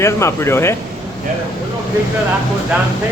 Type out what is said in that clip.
શેરમાં પડ્યો છે. જ્યારે ઓલો ફિલ્ટર આખો જામ થઈ.